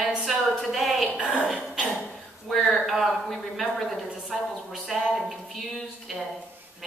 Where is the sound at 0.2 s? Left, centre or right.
Centre.